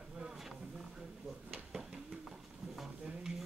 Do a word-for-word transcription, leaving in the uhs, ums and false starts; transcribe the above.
Look.